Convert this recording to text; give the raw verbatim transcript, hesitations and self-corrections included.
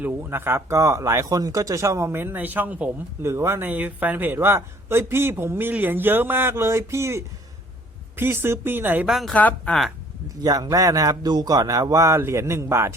รู้นะครับ ก็หลายคนก็จะชอบมาเม้นต์ในช่องผม หรือว่าในแฟนเพจว่า เอ้ยพี่ผมมีเหรียญเยอะมากเลยพี่ พี่ซื้อปีไหนบ้างครับ อ่ะ อย่างแรกนะครับดูก่อนนะครับว่าเหรียญหนึ่งบาท